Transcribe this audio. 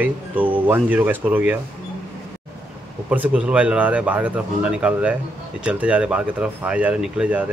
तो 1-0 का स्कोर हो गया। ऊपर से कुशल भाई लड़ा रहे हैं, बाहर की तरफ मुंडा निकाल रहा है, ये चलते जा रहे हैं बाहर की तरफ, आए जा रहे, निकले जा रहे।